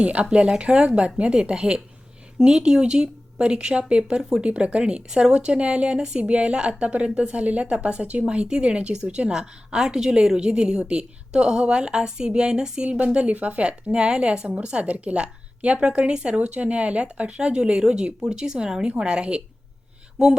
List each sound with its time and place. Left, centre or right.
0.0 s speech: right